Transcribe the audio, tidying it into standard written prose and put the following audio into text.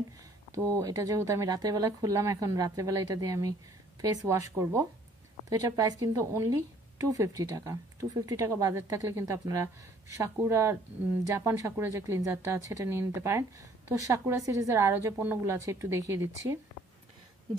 তো এটা যেহেতু আমি রাতের বেলা খুললাম, এখন রাতের বেলা এটা দিয়ে আমি ফেস ওয়াশ করব। তো এটার প্রাইস কিন্তু অনলি 250 টাকা। 250 টাকা বাজেট থাকলে কিন্তু আপনারা সাকুরা, জাপান সাকুরা যে ক্লিনজারটা আছে সেটা নিয়ে নিতে পারেন। তো সাকুরা সিরিজের আরও যে পণ্যগুলো আছে একটু দেখিয়ে দিচ্ছি।